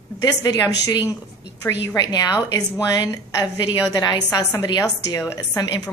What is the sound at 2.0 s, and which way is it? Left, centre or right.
A woman's voice, left.